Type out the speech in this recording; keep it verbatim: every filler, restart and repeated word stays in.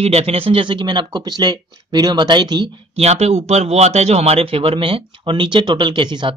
Definition जैसे कि मैंने आपको पिछले वीडियो में बताई थी कि यहाँ पे ऊपर वो आता है जो हमारे फेवर में है और नीचे टोटल केसेस आते हैं।